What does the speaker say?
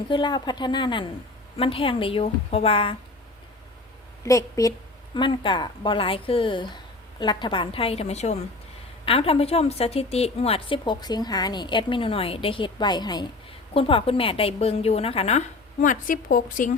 คือลาวพัฒนานั่นมันแทงได้อยู่ เพราะว่า เลขปิดมันกะบ่หลายคือ รัฐบาลไทยท่านผู้ชม เอาท่านผู้ชมสถิติงวด 16 สิงหานี่แอดมินหน่อยได้เฮ็ดไว้ให้คุณพ่อคุณแม่ได้เบิ่งอยู่เนาะคะเนาะงวด 16 สิง